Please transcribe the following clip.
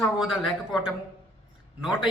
హోదా లేకపోవటము, 100.